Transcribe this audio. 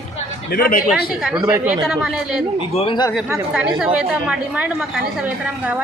ఎలాంటి కనీస వేతనం అనేది లేదు. మాకు కనీస వేతనం, మా డిమాండ్ మాకు కనీస వేతనం కావాలి.